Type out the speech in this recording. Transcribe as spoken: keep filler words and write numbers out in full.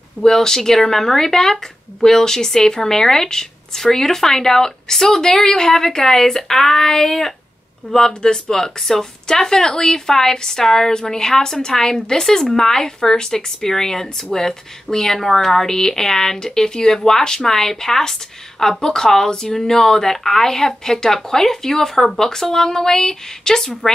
Will she get her memory back? Will she save her marriage? It's for you to find out. So there you have it, guys. I loved this book. So definitely five stars when you have some time. This is my first experience with Liane Moriarty, and if you have watched my past uh, book hauls, you know that I have picked up quite a few of her books along the way, just